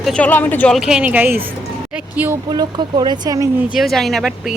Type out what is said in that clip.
তো চলো আমি একটু জল খেয়ে নিই গাইস। এটা কী উপলক্ষ করেছে আমি নিজেও জানি না, বাট।